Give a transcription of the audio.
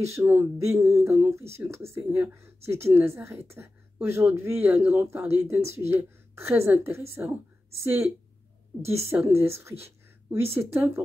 Richement bénis dans le nom précieux de notre Seigneur Jésus de Nazareth. Aujourd'hui, nous allons parler d'un sujet très intéressant, c'est discerner les esprits. Oui, c'est important.